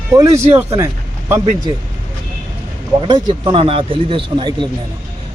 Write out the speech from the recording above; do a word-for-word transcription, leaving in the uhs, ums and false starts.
Police వ్యవస్థనే పంపించి ఒకటే చెప్తున్నాను ఆ తెలుగుదేశం నాయకులకు నేను.